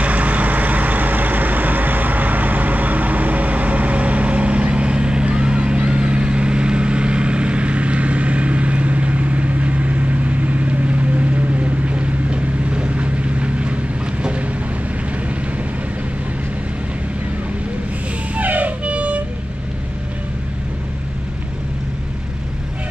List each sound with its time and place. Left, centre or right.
0.0 s vehicle: right
18.3 s music: right